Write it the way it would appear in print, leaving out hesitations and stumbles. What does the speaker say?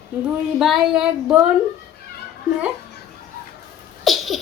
দুই ভাই এক বোন, হ্যাঁ।